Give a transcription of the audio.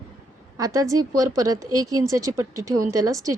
आता झीपवर परत 1 इंचाची पट्टी ठेवून त्याला स्टिच.